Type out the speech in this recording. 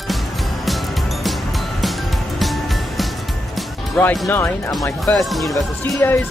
Ride 9 and my first in Universal Studios.